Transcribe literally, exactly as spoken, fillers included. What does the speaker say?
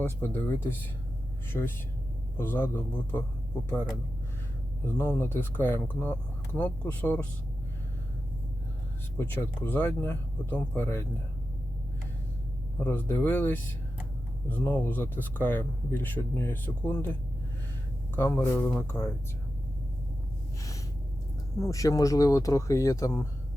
Подивитись щось позаду або по- попереду. Знов натискаємо кно- кнопку Source. Спочатку задня, потім передня. Роздивились. Знову затискаємо більше однієї секунди. Камери вимикаються. Ну, ще, можливо, трохи є там.